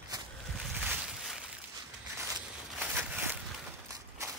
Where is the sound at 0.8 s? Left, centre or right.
Centre.